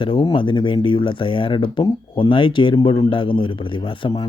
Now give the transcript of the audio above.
അതിനുവേണ്ടിയുള്ള തയ്യാറെടുപ്പും ഒന്നായി ചേരുമ്പോഴുണ്ടാകുന്ന ഒരു പ്രതിഭാസമാണ്.